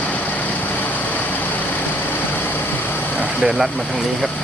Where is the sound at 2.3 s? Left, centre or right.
Left.